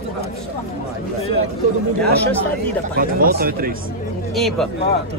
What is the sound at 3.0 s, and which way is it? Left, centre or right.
Speech, right.